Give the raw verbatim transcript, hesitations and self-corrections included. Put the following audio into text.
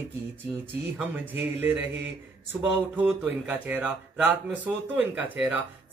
की चींची हम झेल रहे। सुबह उठो तो इनका चेहरा, रात में सो तो इनका चेहरा।